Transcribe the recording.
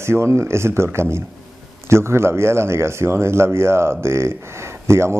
Es el peor camino. Yo creo que la vía de la negación es la vía de, digamos,